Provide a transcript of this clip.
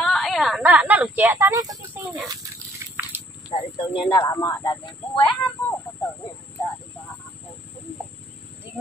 Ya, enda enda lucek tanah ke tisi nya. Enda ditu nya enda lama dah buah ampu ku tu nya. Enda diba aku.